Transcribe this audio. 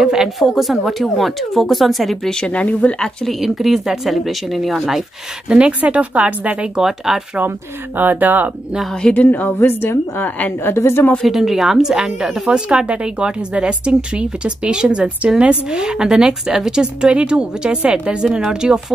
And focus on what you want, focus on celebration, and you will actually increase that celebration in your life. The next set of cards that I got are from the hidden wisdom and the wisdom of hidden realms. And the first card that I got is the resting tree, which is patience and stillness. And the next, which is 22, which I said there is an energy of